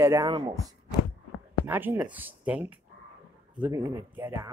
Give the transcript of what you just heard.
Dead animals. Imagine the stink living in a dead animal.